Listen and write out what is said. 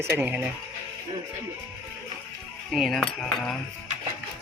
ใส่นี่ให้เนี่ย นี่นะคะ